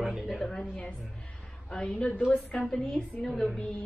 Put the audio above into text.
Rani, yes. Those companies will be.